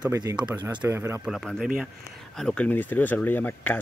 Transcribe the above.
25 personas todavía enfermas por la pandemia, a lo que el Ministerio de Salud le llama caso.